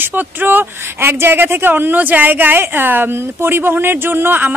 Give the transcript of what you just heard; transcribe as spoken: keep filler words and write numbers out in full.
জিনিসপত্র এক জায়গা থেকে অন্য জায়গায় পরিবহনের জন্য।